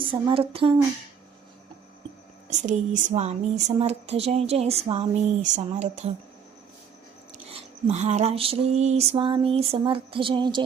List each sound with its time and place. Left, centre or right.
0.0 s speech: right
2.5 s speech: right
7.4 s speech: right